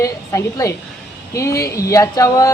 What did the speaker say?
सांगितलं आहे की याच्यावर.